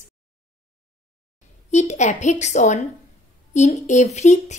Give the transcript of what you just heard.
It affects 1 in every